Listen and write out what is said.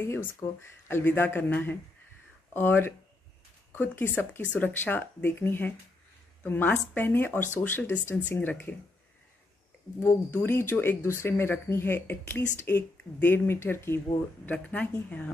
ही उसको अलविदा करना है और खुद की सबकी सुरक्षा देखनी है। तो मास्क पहने और सोशल डिस्टेंसिंग रखें। वो दूरी जो एक दूसरे में रखनी है, एटलीस्ट 1-1.5 metre की, वो रखना ही है।